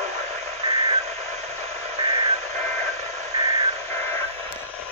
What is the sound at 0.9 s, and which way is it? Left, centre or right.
Radio, right.